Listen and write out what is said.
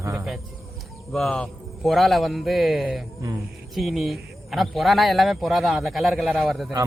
இந்த பேட்ச். இப்போ புறால வந்து சீனி. ஆனால் புறானா எல்லாமே புறா தான், அதில் கலர் கலராக வருது.